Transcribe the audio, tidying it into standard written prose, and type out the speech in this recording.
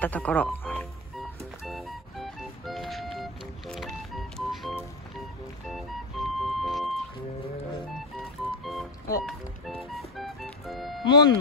たところ。お、門。